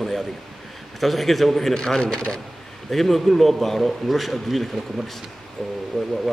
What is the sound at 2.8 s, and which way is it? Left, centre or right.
A man's voice, centre.